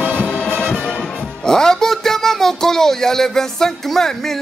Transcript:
Abotama mokolo ya le 25 mai.